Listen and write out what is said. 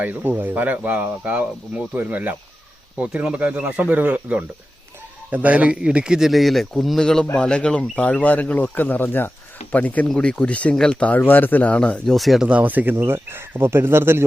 പൂവായത്. പല മൂത്ത് വരുന്നതെല്ലാം. അപ്പോൾ ഒത്തിരി നമുക്ക് അതിന്റെ നഷ്ടം വരുന്ന ഇതുണ്ട്. എന്തായാലും ഇടുക്കി ജില്ലയിലെ കുന്നുകളും മലകളും താഴ്വാരങ്ങളും ഒക്കെ നിറഞ്ഞ പണിക്കൻകുടി കുരിശിങ്കൽ താഴ്വാരത്തിലാണ് ജോസിയേട്ടൻ താമസിക്കുന്നത്. അപ്പോൾ പെരുന്തടത്തിൽ.